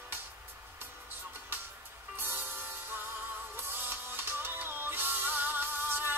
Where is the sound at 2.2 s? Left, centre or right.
Right.